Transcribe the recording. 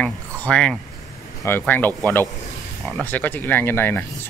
Khoan, rồi khoan đục và đục, nó sẽ có chức năng trên đây nè.